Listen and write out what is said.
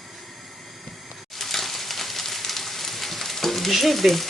Grzyby.